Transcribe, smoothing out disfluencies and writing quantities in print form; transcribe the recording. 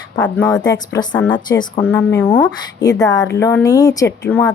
Padmavati express అన్నది చేసుకున్నాం మేము. ఈ దారిలోని చెట్లు.